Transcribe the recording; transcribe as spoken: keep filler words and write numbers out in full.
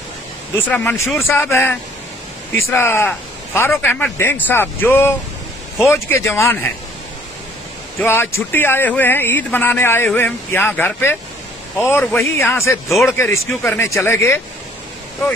दूसरा मंशूर साहब हैं, तीसरा फारूक अहमद डेंग साहब जो फौज के जवान हैं, जो आज छुट्टी आए हुए हैं, ईद मनाने आए हुए हैं यहाँ घर पे, और वही यहाँ से दौड़ के रेस्क्यू करने चले गए। तो।